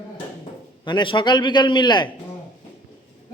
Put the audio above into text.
মানে সকাল বিকাল মিলায়।